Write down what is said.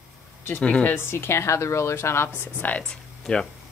Just because you can't have the rollers on opposite sides. Yeah.